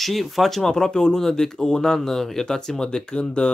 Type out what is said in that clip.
Și facem aproape o lună, un an, iertați-mă, de când